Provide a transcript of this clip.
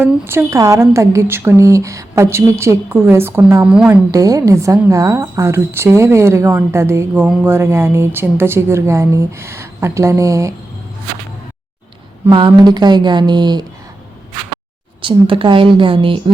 కొంచెం కారం తగ్గించుకుని పచ్చిమిర్చి ఎక్కువ వేసుకున్నాము అంటే నిజంగా ఆ రుచే వేరుగా ఉంటుంది. గోంగూర కానీ, చింత చిగురు కానీ, అట్లనే మామిడికాయ కానీ, చింతకాయలు కానీ.